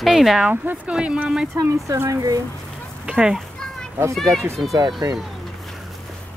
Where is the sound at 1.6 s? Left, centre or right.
Right.